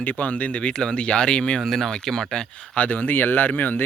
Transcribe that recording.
கண்டிப்பாக வந்து இந்த வீட்டில் வந்து யாரையுமே வந்து நான் வைக்க மாட்டேன். அது வந்து எல்லாருமே வந்து.